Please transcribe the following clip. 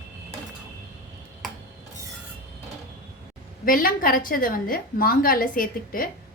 வெல்லம் கரைச்சதை வந்து மாங்காயில் சேர்த்துக்கிட்டு